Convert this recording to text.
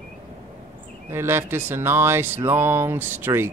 They left us a nice long streak.